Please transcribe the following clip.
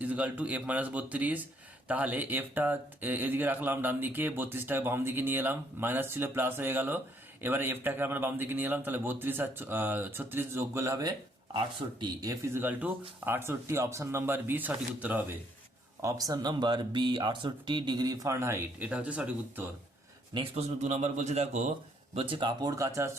Is equal to F minus 32। তাহলে এফটা এদিকে রাখলাম ডান দিকে, 32টাকে বাম দিকে নিয়ে এলাম, মাইনাস ছিল প্লাস হয়ে গেল। এবারে এফটাকে আমরা বাম দিকে নিয়ে এলাম, তাহলে 32 আর 36 যোগ করলে হবে 68। F is equal to 68, option number B সঠিক উত্তর হবে। Option number B 68 degree Fahrenheit, এটা হচ্ছে সঠিক উত্তর। নেক্সট প্রশ্ন 2 নম্বর বলছে, দেখো বলছে কাপড় কাচার